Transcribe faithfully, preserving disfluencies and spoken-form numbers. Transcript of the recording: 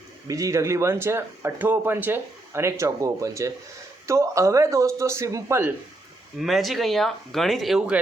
બીજી ઢગલી બંધ છે, અઠ્ઠો ઓપન છે અને એક ચોગ્ગો ઓપન છે. તો હવે દોસ્તો, સિમ્પલ મેજિક અહીંયા ગણિત એવું કહે.